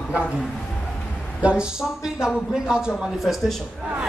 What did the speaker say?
Bragging. There is something that will bring out your manifestation.